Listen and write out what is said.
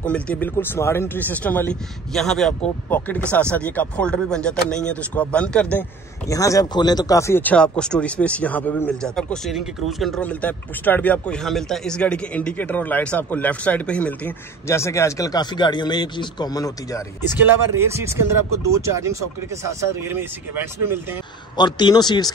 आपको मिलती है बिल्कुल smart entry system वाली। यहाँ पे आपको पॉकेट के साथ साथ ये कप होल्डर भी बन जाता है, नहीं है तो इसको आप बंद कर दें, यहाँ से आप खोलें तो काफ़ी अच्छा आपको स्टोरेज स्पेस यहाँ पे भी मिल जाता है। आपको स्टीयरिंग के क्रूज कंट्रोल मिलता है, पुश स्टार्ट भी आपको यहाँ मिलता है। इस गाड़ी के इंडिकेटर और लाइट्स आपको लेफ्ट साइड पे ही मिलती हैं, जैसे कि आजकल काफ़ी गाड़ियों में ये चीज़ कॉमन होती जा रही है। इसके अलावा रेयर सीट्स के अंदर आपको 2 चार्जिंग सॉकेट के साथ साथ रेयर में एसी के वेंट्स भी मिलते हैं और तीनों सीट्स।